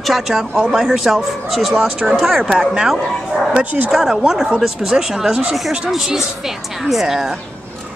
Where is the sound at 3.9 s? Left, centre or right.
Centre.